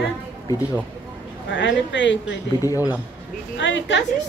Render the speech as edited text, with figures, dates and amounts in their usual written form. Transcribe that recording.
BDO. Or Alipay, pwede. BDO lang. Ay, cash is